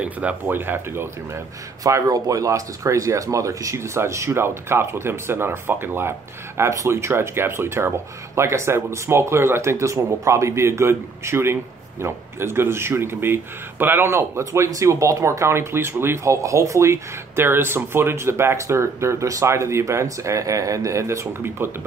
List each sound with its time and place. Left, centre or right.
0.0 s speech: centre
1.8 s speech: right
14.4 s speech: right